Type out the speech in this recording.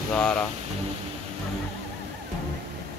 Zara.